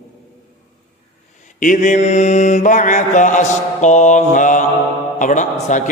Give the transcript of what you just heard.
ഇതിൻ ബഅസ അഷ്ഖാഹ, അവിടെ.